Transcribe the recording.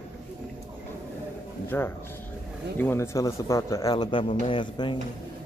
Josh, you want to tell us about the Alabama Mass Band?